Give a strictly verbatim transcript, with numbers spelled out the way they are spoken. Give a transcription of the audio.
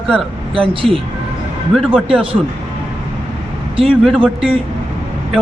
कर यांची वीटभट्टी असून ती वीटभट्टी.